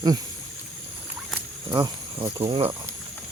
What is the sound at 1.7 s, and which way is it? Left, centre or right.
Speech, centre.